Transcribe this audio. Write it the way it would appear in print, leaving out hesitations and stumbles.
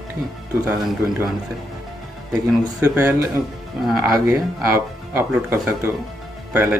ठीक, 2021 से। लेकिन उससे पहले आगे आप अपलोड कर सकते हो पहले।